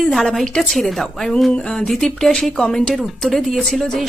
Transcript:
ধারাবাহিকটা ছেড়ে দাও। এবং দিতিপ্রিয়া সেই কমেন্টের উত্তরে দিয়েছিল যে